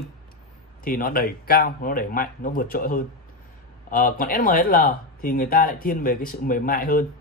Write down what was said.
Thì nó đẩy cao, nó đẩy mạnh, nó vượt trội hơn. Còn SMSL thì người ta lại thiên về cái sự mềm mại hơn.